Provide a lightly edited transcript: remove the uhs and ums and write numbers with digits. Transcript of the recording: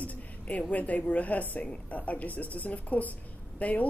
When they were rehearsing Ugly Sisters, and of course they all.